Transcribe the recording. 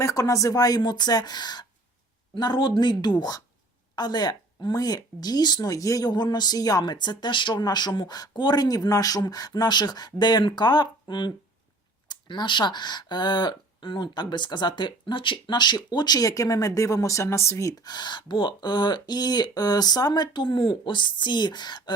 Легко називаємо це народний дух, але ми дійсно є його носіями. Це те, що в нашому корені, в наших ДНК, наша, ну, так би сказати, наші очі, якими ми дивимося на світ. Бо і саме тому ось ці.